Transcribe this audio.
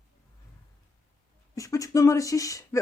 3,5 numara şiş ve